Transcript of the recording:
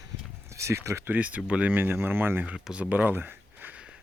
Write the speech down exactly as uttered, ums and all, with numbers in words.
Всіх трактористів більш-менш нормальних вже позабирали.